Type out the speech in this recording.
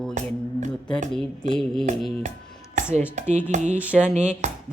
ಎನ್ನುತ್ತಲಿದ್ದೆ. ಸೃಷ್ಟಿಗೀಶನೇ.